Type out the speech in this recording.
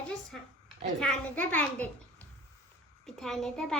Sen. Bir tane de bende. Bir tane de ben.